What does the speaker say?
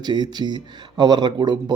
ചേച്ചി, അവരുടെ കുടുംബം.